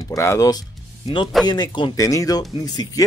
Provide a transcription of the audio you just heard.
Temporada 2 no tiene contenido ni siquiera.